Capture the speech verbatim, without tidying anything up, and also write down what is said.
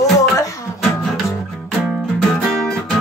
Lord, I want you.